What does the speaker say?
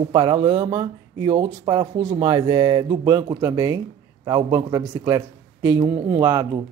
O paralama e outros parafusos mais, do banco também, tá? O banco da bicicleta tem um lado